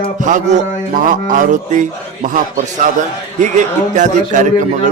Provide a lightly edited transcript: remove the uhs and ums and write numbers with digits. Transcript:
ಹಾಗೂ ಮಹಾ ಆರತಿ, ಮಹಾಪ್ರಸಾದ, ಹೀಗೆ ಇತ್ಯಾದಿ ಕಾರ್ಯಕ್ರಮಗಳು.